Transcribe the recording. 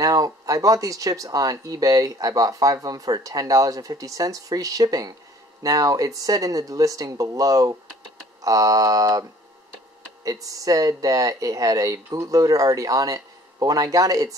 Now, I bought these chips on eBay. I bought 5 of them for $10.50, free shipping. Now, it said in the listing below, it said that it had a bootloader already on it, but when I got it, it